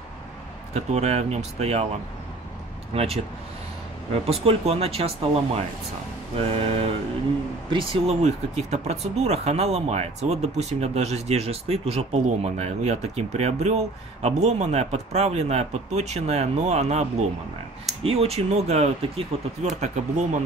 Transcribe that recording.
которая в нем стояла. Значит, поскольку она часто ломается, при силовых каких-то процедурах она ломается. Вот, допустим, у меня даже здесь же стоит уже поломанная. Ну, я таким приобрел, обломанная, подправленная, подточенная, но она обломанная. И очень много таких вот отверток обломанных.